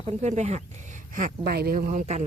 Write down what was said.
เพื่อนๆไปหักใบไปพร้อมๆกัน